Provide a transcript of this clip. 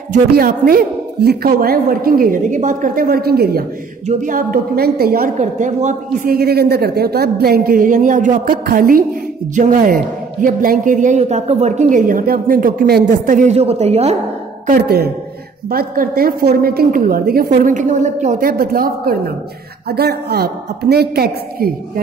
जो भी आपने लिखा हुआ है। वर्किंग एरिया, देखिए बात करते हैं वर्किंग एरिया। जो भी आप डॉक्यूमेंट तैयार करते हैं वो आप इस एरिया के अंदर करते हैं, होता है ब्लैंक एरिया, यानी जो आपका खाली जगह है ये ब्लैंक एरिया ही होता है आपका वर्किंग एरिया। यहाँ पे अपने डॉक्यूमेंट दस्तावेजों को तैयार करते हैं। बात करते हैं फॉर्मेटिंग टूलबार। देखिए फॉर्मेटिंग का मतलब क्या होता है, बदलाव करना। अगर आप अपने टेक्स्ट की